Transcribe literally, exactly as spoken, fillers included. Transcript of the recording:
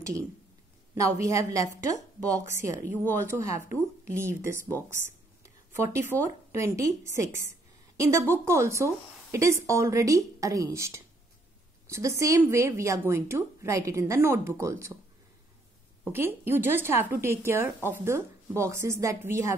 Now we have left a box here. You also have to leave this box. forty-four, twenty-six. In the book also, it is already arranged. So the same way we are going to write it in the notebook also. Okay, you just have to take care of the boxes that we have.